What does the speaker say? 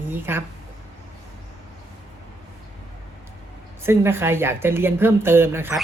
นี้ครับ ซึ่งถ้าใครอยากจะเรียนเพิ่มเติมนะครับ